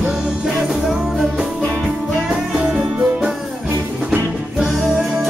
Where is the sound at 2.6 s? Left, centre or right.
Centre.